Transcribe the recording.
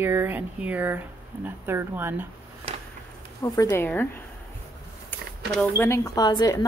Here and here, and a third one over there. Little linen closet in the